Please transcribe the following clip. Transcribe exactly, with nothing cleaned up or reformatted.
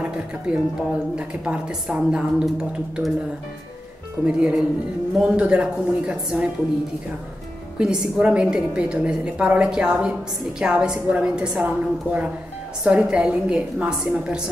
Per capire un po' da che parte sta andando un po' tutto il, come dire, il mondo della comunicazione politica. Quindi sicuramente, ripeto, le, le parole chiavi, le chiave sicuramente saranno ancora storytelling e massima personalità.